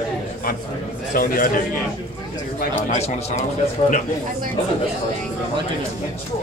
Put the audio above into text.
I'm telling you I do. Nice one to start off with. No.